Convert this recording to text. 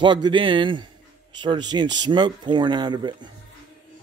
Plugged it in, started seeing smoke pouring out of it.